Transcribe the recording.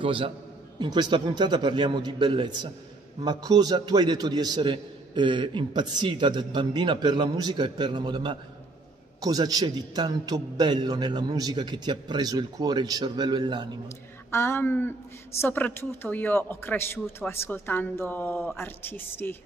Cosa? In questa puntata parliamo di bellezza, ma cosa tu hai detto di essere impazzita da bambina per la musica e per la moda, ma cosa c'è di tanto bello nella musica che ti ha preso il cuore, il cervello e l'anima? Soprattutto io ho cresciuto ascoltando artisti.